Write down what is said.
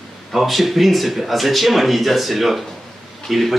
А вообще, в принципе, а зачем они едят селедку? Или